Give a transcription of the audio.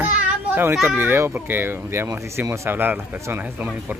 Está bonito el video porque, digamos, hicimos hablar a las personas, es lo más importante.